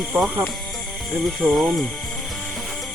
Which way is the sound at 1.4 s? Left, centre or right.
Centre.